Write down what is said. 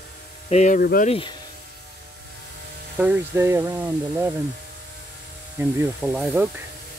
Hey everybody, Thursday around 11 in beautiful Live Oak.